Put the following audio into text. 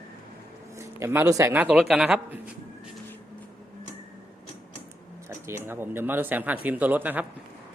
เดี๋ยวมาดูแสงหน้าตัวรถกันนะครับ ชัดเจนครับผมเดี๋ยวมาดูแสงผ่านฟิล์มตัวรถนะครับ